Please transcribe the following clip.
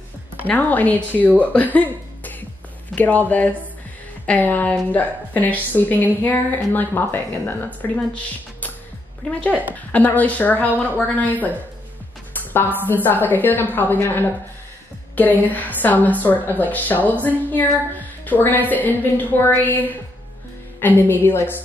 Now I need to get all this and finish sweeping in here and like mopping, and then that's pretty much it. I'm not really sure how I want to organize like boxes and stuff. Like I feel like I'm probably gonna end up getting some sort of like shelves in here to organize the inventory, and then maybe like